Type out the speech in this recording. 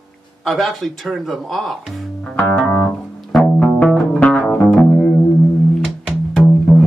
I've actually turned them off.